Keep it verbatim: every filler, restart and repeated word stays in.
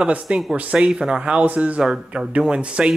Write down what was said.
Of us think we're safe and our houses are, are doing safe.